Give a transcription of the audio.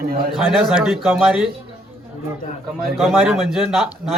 खाण्यासाठी कमारी, कमारी म्हणजे ना.